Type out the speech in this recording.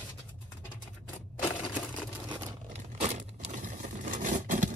(no speech)